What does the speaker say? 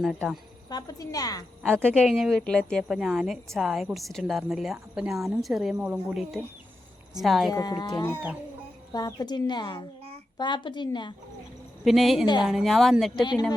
കേട്ടോ. അതൊക്കെ കഴിഞ്ഞ് വീട്ടിലെത്തിയപ്പോൾ ഞാൻ ചായ കുടിച്ചിട്ടുണ്ടായിരുന്നില്ല. അപ്പോൾ ഞാനും ചെറിയ മോളും കൂടിയിട്ട് ചായയൊക്കെ കുടിക്കുകയാണ് കേട്ടോ. പിന്നെ എന്താണ്, ഞാൻ വന്നിട്ട് പിന്നെ.